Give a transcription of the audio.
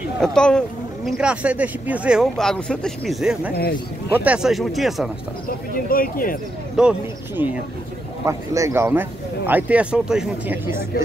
Eu me engracei desse bezerro, a grossura desse bezerro, né? É. Quanto é essa juntinha, seu Anastácio? Tô pedindo 2.500. 2.500. Parte legal, né? Aí tem essa outra juntinha aqui.